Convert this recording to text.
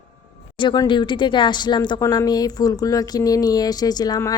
যখন ডিউটি থেকে আসলাম তখন আমি এই ফুলগুলো কিনে নিয়ে এসেছিলাম। আর